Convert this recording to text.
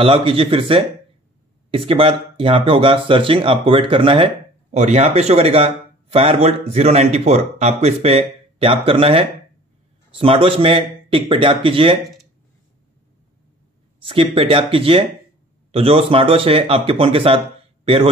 Allow कीजिए फिर से। इसके बाद यहाँ पे होगा सर्चिंग, आपको वेट करना है और यहाँ पे शो करेगा फायरबोल्ट 094, आपको इस पे टैप करना है। स्मार्ट वॉच में टिक पे टैप कीजिए, स्किप पे टैप कीजिए, तो जो स्मार्ट वॉच है आपके फोन के साथ पेयर हो।